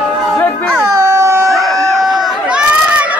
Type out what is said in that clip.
Big.